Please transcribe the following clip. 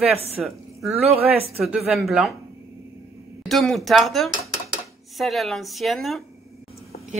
Verse le reste de vin blanc, de moutarde, sel à l'ancienne. Et